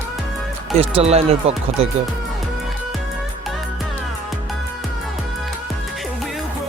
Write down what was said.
Star লাইনের পক্ষ থেকে।